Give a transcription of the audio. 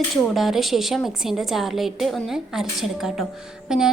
ചൂടാറിയ ശേഷം മിക്സീന്റെ ജാറിലിട്ട് ഒന്ന് അരച്ചെടുക്കാം കേട്ടോ. അപ്പോൾ ഞാൻ